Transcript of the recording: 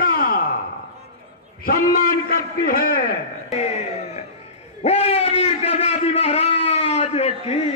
सम्मान करती है। वो वीर तेजाजी महाराज की।